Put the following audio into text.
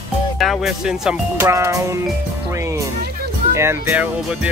Now we're seeing some crown crane, and they're over there.